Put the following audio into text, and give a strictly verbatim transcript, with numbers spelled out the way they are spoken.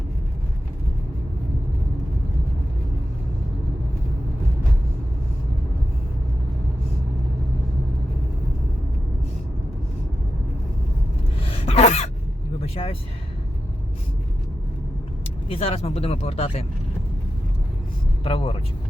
Вибачаюсь. І зараз ми будемо повертати праворуч.